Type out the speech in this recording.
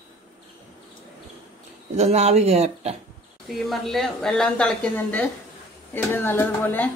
ഇതൊന്ന് ആവി കയറട്ടെ. സ്റ്റീമറിൽ വെള്ളം തിളയ്ക്കുന്നുണ്ട്. ഇത് നല്ലതുപോലെ.